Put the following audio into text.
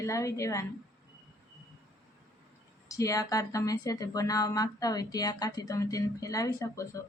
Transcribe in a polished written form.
ફેલાવી દેવાનું. જે આકાર તમે છે તે બનાવવા માંગતા હોય તે આકારથી તમે તેને ફેલાવી શકો છો.